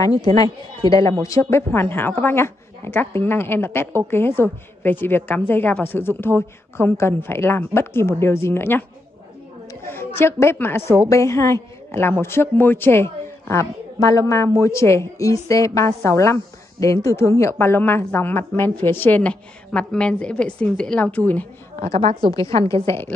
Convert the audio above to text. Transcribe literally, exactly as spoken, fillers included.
Như thế này thì đây là một chiếc bếp hoàn hảo các bác nhá. Các tính năng em đã test ok hết rồi, về chỉ việc cắm dây ga vào sử dụng thôi, không cần phải làm bất kỳ một điều gì nữa nhá. Chiếc bếp mã số B hai là một chiếc môi chề à, Paloma môi chề I C ba sáu lăm đến từ thương hiệu Paloma, dòng mặt men phía trên này, mặt men dễ vệ sinh, dễ lau chùi này. À, các bác dùng cái khăn cái rẻ.